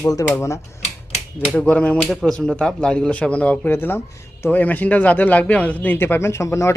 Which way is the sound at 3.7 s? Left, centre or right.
Left.